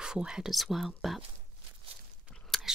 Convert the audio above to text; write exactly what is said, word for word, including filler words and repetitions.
Forehead as well, but it's